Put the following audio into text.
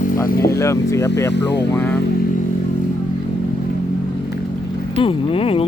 ตอนนี้เริ่มเสียเปรียบลูกนะครับ ลูก